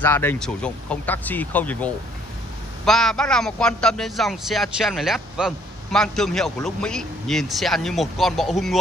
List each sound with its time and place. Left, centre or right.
0.0 s a man's voice: centre